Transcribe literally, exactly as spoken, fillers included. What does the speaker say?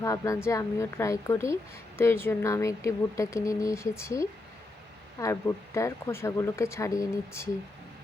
ভাবলাম যে আমিও ট্রাই করি। তো এর জন্য আমি একটি ভুট্টা কিনে নিয়ে এসেছি আর ভুট্টার খোসাগুলোকে ছাড়িয়ে নিচ্ছি।